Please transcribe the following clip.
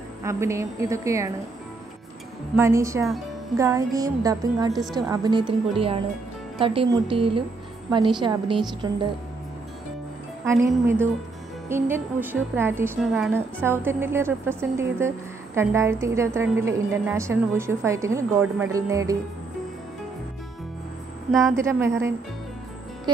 അഭിനയം ഇതൊക്കെയാണ്. മനീഷ ഗായികയും ഡബ്ബിംഗ് ആർട്ടിസ്റ്റും അഭിനേത്രിയും കൂടിയാണ്. തട്ടിമുട്ടിയിലും മനീഷ അഭിനയിച്ചിട്ടുണ്ട്. അനിയൻ മിഥു ഇന്ത്യൻ വുഷു പ്രാക്ടീഷണറാണ്. സൗത്ത് ഇന്ത്യയിലെ റിപ്രസെന്റ് ചെയ്ത് 2022 ഇന്റർനാഷണൽ വുഷു ഫൈറ്റിങ്ങിൽ ഗോൾഡ് മെഡൽ നേടി. നാദിര മെഹറിൻ.